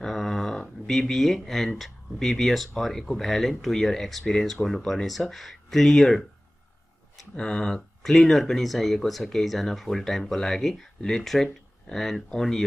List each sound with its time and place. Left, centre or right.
0.0 s a sound: centre
1.8 s speech: centre
7.3 s speech: centre
8.0 s speech: centre